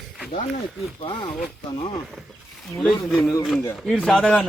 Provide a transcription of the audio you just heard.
దాన్ని తీపా వస్తాను. వీడు సాదగా.